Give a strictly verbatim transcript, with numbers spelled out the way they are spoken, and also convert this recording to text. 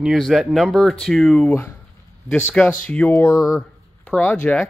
Use that number to discuss your project.